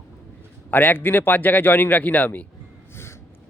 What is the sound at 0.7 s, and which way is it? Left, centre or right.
A man's voice, left.